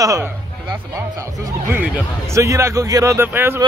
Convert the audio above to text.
Yeah, because that's the bounce house. This is completely different. So you're not going to get on the Ferris wheel?